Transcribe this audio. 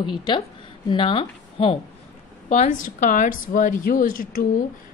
Heat up ना हो। Punched cards were used to